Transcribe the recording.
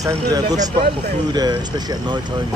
Sounds a good spot for food, especially at night time.